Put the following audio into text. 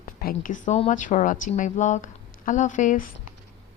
Thank you so much for watching my vlog. Allah Hafiz.